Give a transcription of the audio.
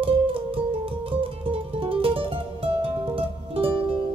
(no speech)